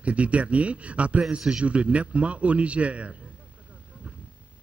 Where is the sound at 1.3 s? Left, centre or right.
Right.